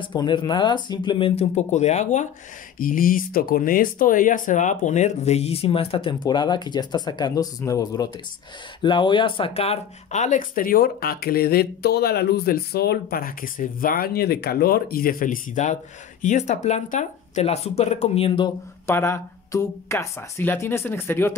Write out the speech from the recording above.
Poner nada, simplemente un poco de agua y listo. Con esto ella se va a poner bellísima esta temporada que ya está sacando sus nuevos brotes. La voy a sacar al exterior a que le dé toda la luz del sol para que se bañe de calor y de felicidad. Y esta planta te la súper recomiendo para tu casa. Si la tienes en exterior,